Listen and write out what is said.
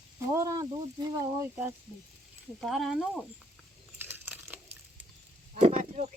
ઢોરા દૂધ પીવા હોય કાસલી, તારા ન હોય. આ પાછલો.